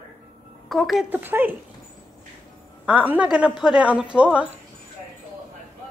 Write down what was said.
Go get the plate. I'm not going to put it on the floor.